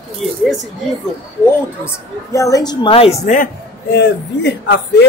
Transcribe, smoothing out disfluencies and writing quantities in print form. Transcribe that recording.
Esse livro, outros, e além de mais, né, vir à feira.